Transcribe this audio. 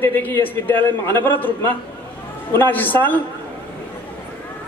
देखि यस विद्यालयमा अनवरत रूपमा 79 साल।